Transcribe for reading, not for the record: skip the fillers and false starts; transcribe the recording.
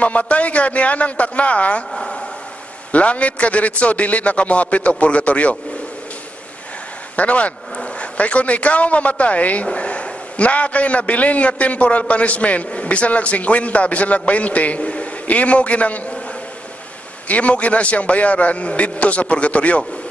Mamatay ka ni anang taknaa, langit ka diretso, dili na ka mohapit og purgatorio. Nga naman, kay kung ikaw mamatay, naa kay nabilin nga temporal punishment, bisan lag 50, bisan lag 20, imo gina siyang bayaran didto sa purgatorio.